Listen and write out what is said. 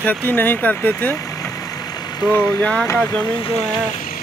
खेती नहीं करते थे, तो यहाँ का ज़मीन जो है।